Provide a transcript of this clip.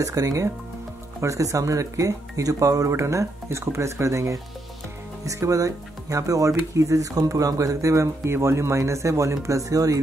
Press करेंगे और इसके सामने रख के ये जो पावर बटन है इसको प्रेस कर देंगे। इसके बाद यहाँ पे और भी कीज़ है जिसको हम प्रोग्राम कर सकते हैं। ये वॉल्यूम माइनस है, वॉल्यूम प्लस है और ये।